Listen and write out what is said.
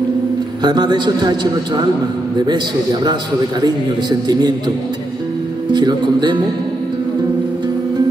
Además de eso está hecho nuestra alma, de besos, de abrazos, de cariño, de sentimiento. Si lo escondemos,